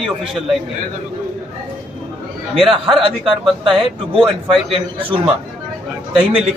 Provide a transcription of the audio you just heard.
Official line नहीं है। मेरा हर अधिकार बनता है to go and fight in Surma. कहीं में लिखा।